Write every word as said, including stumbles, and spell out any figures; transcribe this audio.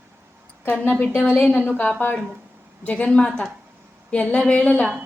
కన్న బిడ్డవలే నన్ను కాపాడుము జగన్మాత. ఎల్లవేళలా.